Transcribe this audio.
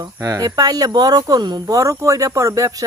হ্যাঁ। এই পাইলে বড় করমু, বড় কইরা পর ব্যবসা।